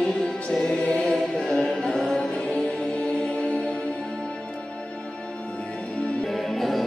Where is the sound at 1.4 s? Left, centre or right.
Left.